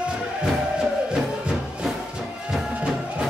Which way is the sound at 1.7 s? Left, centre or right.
Centre.